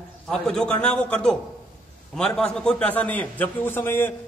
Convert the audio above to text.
आपको जो करना है वो कर दो, हमारे पास में कोई पैसा नहीं है। जबकि उस समय ये